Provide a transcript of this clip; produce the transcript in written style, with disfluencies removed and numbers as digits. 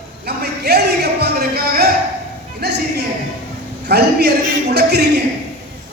நம்மை கேள்வி கேட்பாங்கிறதுக்காக என்ன செய்றீங்க? கல்வி அறிவை முடக்கிறீங்க.